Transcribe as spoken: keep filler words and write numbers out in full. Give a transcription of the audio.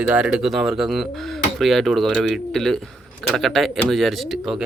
ഇതാരെടുക്കുന്നു അവർക്കങ്ങ് free ആയിട്ട് കൊടുക്കും, അവരെ വീട്ടിൽ കിടക്കട്ടെ എന്ന് വിചാരിച്ചിട്ട്. ഓക്കെ.